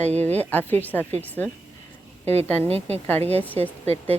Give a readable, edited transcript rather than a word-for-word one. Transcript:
ఇవి అఫిడ్స్ వీటన్నిటిని కడిగేసి చేసి పెడితే.